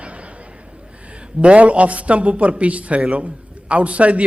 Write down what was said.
બોલ of stump ઉપર pitch થયેલો, આઉટસાઇડ the.